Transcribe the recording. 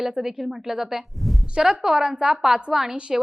गेल्याचं देखील म्हटलं जात आहे. शरद पवारांचा पाचवा आणि शेवटचा.